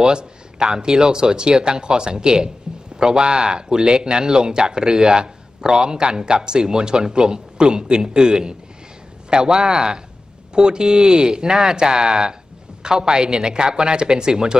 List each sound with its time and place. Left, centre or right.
0.0 s speech: right
2.7 s a sound: right
3.0 s speech: right